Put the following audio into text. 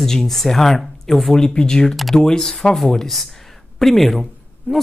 De encerrar, eu vou lhe pedir dois favores. Primeiro, não